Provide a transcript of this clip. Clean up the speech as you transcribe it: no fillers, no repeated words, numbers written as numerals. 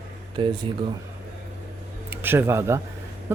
To jest jego przewaga. No.